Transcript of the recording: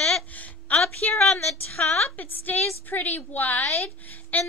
Up here on the top, it stays pretty wide, and